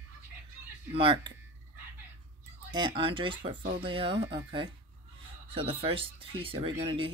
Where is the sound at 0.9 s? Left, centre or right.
Right.